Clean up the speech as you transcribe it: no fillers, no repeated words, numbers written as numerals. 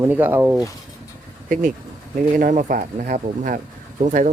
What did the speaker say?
วันนี้ก็เอา เทคนิคเล็กๆน้อยๆมาฝากนะครับผมหากสงสัยตรง